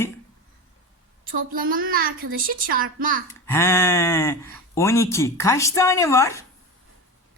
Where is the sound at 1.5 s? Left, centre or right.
Right.